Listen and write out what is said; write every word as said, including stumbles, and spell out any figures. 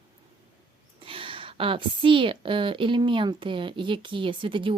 Всі елементи, які світодіодні